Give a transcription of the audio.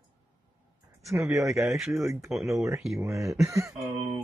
It's gonna be like, I actually like don't know where he went. Oh.